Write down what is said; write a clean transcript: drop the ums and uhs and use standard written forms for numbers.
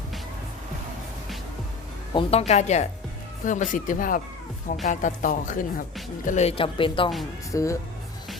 ผมต้องการจะเพิ่มประสิทธิภาพของการตัดต่อขึ้นครับ มันก็เลยจำเป็นต้องซื้อ